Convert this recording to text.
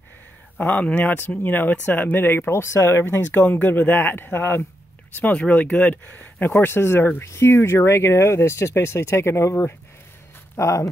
Now it's, you know, it's mid-April, so everything's going good with that. It smells really good. And of course, this is our huge oregano that's just basically taken over.